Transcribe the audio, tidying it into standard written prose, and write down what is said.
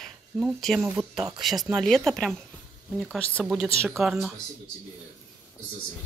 Ну, тема вот так. Сейчас на лето прям, мне кажется, будет шикарно.